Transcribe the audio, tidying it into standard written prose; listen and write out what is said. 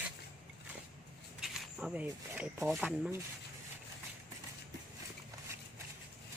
เอาไปไอ้พอพันธุ์มั่ง